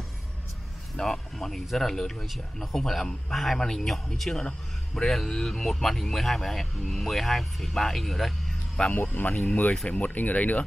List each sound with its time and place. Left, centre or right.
0.9 s a man's voice: centre
8.9 s speech: left